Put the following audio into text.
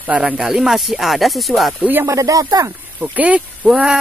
Barangkali masih ada sesuatu yang pada datang. Oke, wah.